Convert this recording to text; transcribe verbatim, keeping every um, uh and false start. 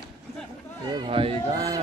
ए भाई।